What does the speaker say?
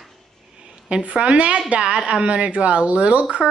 And from that dot, I'm going to draw a little curve.